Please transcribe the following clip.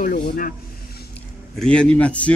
Olona. Rianimazione.